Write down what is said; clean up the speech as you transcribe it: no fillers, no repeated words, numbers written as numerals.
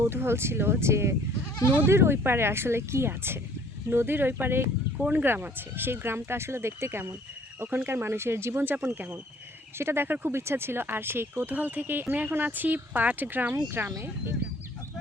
কৌতূহল ছিল যে নদীর ওই পারে আসলে কি আছে, নদীর ওই পারে কোন গ্রাম আছে, সেই গ্রামটা আসলে দেখতে কেমন, ওখানকার মানুষের জীবনযাপন কেমন, সেটা দেখার খুব ইচ্ছা ছিল। আর সেই কৌতূহল থেকেই আমি এখন আছি পাটগ্রাম গ্রামে।